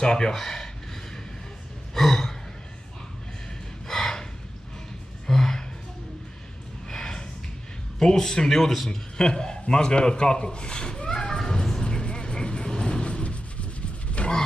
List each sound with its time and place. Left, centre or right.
0.0 s a man's voice: left
0.3 s speech: centre
2.0 s gasp: centre
3.8 s gasp: centre
6.9 s snort: centre
8.0 s speech: centre
9.2 s a man's voice: left
11.3 s a sound: centre
11.8 s vehicle: left
14.2 s a sound: left